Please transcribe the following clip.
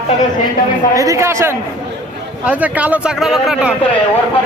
এদিকে আসেন। আর যে কালো চাকরা বাকরাটা।